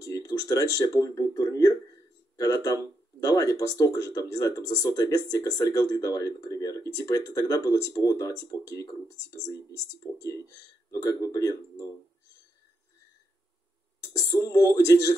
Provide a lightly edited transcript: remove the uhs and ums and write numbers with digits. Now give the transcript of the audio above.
Окей. Потому что раньше, я помню, был турнир, когда там давали по столько же, там, не знаю, там за 100-е место тебе косарь голды давали, например. И типа это тогда было типа, о, да, типа, окей, круто, типа, заебись, типа, окей. Ну, как бы, блин, ну. Сумму денежных